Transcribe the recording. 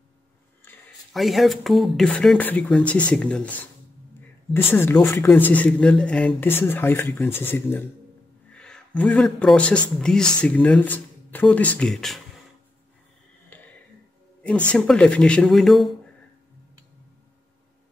I have two different frequency signals. This is low frequency signal and this is high frequency signal. We will process these signals through this gate. In simple definition, we know